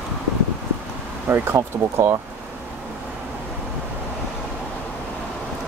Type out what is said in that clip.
Very comfortable car.